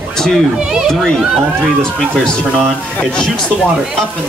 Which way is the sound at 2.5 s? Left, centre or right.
Centre.